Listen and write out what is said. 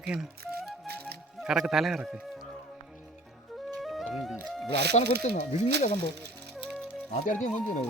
കറക്ക്, തല കറക്ക്. ഇവിടെ അടുത്താണ് കുറിച്ചെന്നോ വിഴുങ്ങില്ല സംഭവം. ആദ്യം അടിക്കാൻ മുഞ്ചില്ല.